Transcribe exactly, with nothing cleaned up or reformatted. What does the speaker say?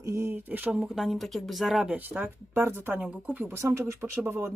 I jeszcze on mógł na nim tak jakby zarabiać, tak? Bardzo tanio go kupił, bo sam czegoś potrzebował od